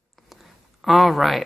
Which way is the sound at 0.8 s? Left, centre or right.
Centre.